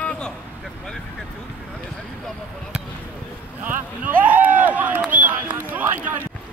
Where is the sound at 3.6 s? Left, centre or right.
Right.